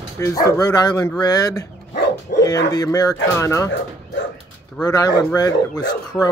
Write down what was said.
Is the Rhode Island Red and the Ameraucana. The Rhode Island Red was